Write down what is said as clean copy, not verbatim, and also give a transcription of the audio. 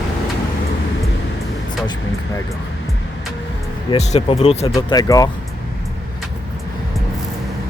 Coś pięknego. Jeszcze powrócę do tego.